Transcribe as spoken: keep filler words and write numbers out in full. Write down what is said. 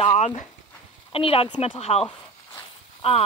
Dog, any dog's mental health. Um,